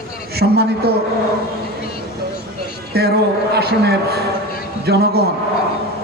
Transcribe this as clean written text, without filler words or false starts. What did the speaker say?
সম্মানিত 13 আসনের জনগণ।